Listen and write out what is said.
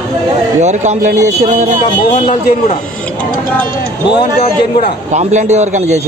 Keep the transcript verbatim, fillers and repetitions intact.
ఎవరు కంప్లైంట్ చేసారు మీరు? ఇంకా మోహన్ లాల్ జైన్ కూడా, మోహన్ లాల్ జైన్ కూడా. కంప్లైంట్ ఎవరికైనా చేసి.